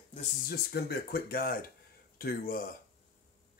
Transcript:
This is just going to be a quick guide to